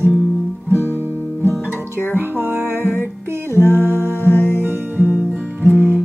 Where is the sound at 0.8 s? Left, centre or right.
Right.